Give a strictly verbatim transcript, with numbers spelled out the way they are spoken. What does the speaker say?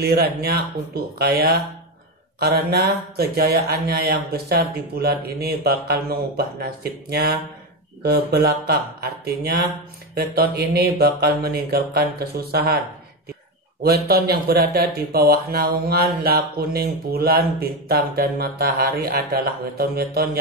Gilirannya untuk kaya, karena kejayaannya yang besar di bulan ini bakal mengubah nasibnya ke belakang. Artinya weton ini bakal meninggalkan kesusahan. Weton yang berada di bawah naungan la kuning bulan, bintang, dan matahari adalah weton-weton.